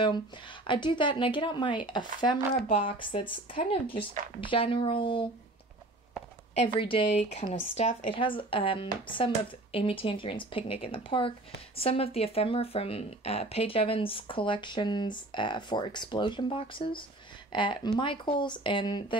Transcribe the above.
So I do that and I get out my ephemera box that's kind of just general everyday kind of stuff. It has some of Amy Tangerine's Picnic in the Park, some of the ephemera from Paige Evans' collections for explosion boxes at Michael's, and